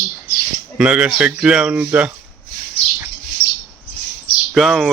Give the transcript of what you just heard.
નગર શેકલા તો કામ.